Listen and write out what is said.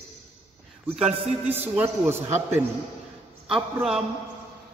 We can see this what was happening. Abraham.